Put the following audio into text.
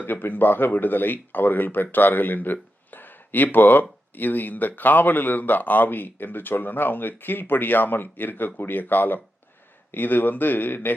பின்பாக விடுதலை அவர்கள் பெற்றார்கள் என்று. இப்போ இது இந்த காவலில் இருந்த ஆவி என்று சொல்லணும்னா அவங்க கீழ்ப்படியாமல் இருக்கக்கூடிய காலம். இது வந்து.